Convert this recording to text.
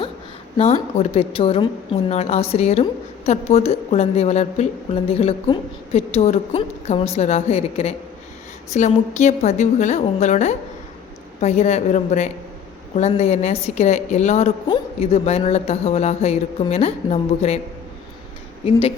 நான் ஒரு பெற்றோரும் முன்னாள் ஆசிரியரும் தற்போது குழந்தை வளர்ப்பில் குழந்தைகளுக்கும் பெற்றோருக்கும் கவுன்சிலராக இருக்கிறேன். சில முக்கிய பதிவுகளை உங்களோட பகிர விரும்புகிறேன். குழந்தையை நேசிக்கிற எல்லாருக்கும் இது பயனுள்ள தகவலாக இருக்கும் என நம்புகிறேன். இன்றைக்கு.